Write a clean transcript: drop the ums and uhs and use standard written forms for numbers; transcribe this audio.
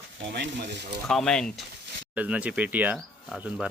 कॉमेंटमध्ये कळवा. कॉमेंट. डझनाची पेटी हा अजून भर.